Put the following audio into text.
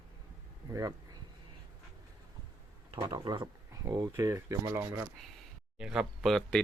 นี่ครับ ถอดออกแล้วครับ โอเค เดี๋ยวมาลองดูครับ นี่ครับ เปิดติด